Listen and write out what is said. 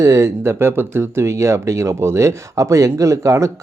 இந்த பேப்பர் திருத்துவீங்க அப்படிங்கிற போது அப்போ எங்களுக்கான